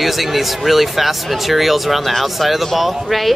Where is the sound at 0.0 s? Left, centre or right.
Centre.